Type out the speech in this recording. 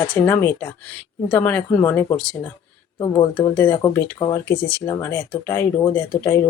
গাছের নাম এটা, কিন্তু আমার এখন মনে পড়ছে না। তো বলতে বলতে দেখো বেড কভার কেচেছিলাম, আর এতটাই রোদ, এতটাই।